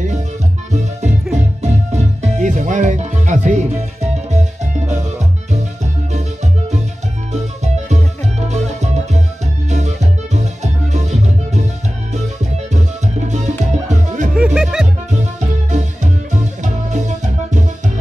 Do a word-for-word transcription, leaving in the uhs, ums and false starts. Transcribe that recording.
Y se mueven así.